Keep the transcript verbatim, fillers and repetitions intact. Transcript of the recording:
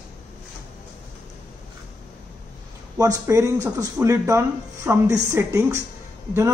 Once pairing successfully done from the settings, then